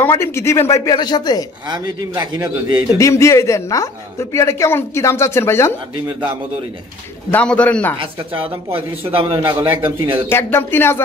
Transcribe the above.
জমা ডিম কি দিবেন ভাই পেয়ারের সাথে? আমি ডিম রাখি না তো, ডিম দিয়েই দেন না। তো পেয়ারটা কেমন কি দাম চাচ্ছেন ভাইজান? আর ডিমের দামও ধরি না। দামও ধরেন না। আজকে চাওয়া দাম 3500, দাম না করলে একদম 3000। একদম 3000।